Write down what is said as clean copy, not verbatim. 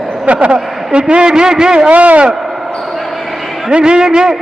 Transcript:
อีกทีอีกทีอีกทีเออ ยิงทียิงที